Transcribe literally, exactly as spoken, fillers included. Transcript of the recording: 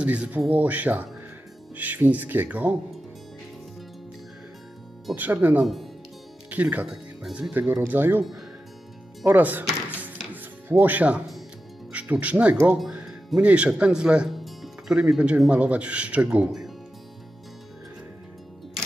Z włosia świńskiego. Potrzebne nam kilka takich pędzli tego rodzaju oraz z włosia sztucznego mniejsze pędzle, którymi będziemy malować szczegóły.